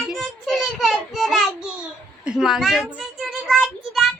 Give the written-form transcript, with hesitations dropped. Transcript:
চুরি করছে নাকি? মাংস। মাংস চুরি করছি।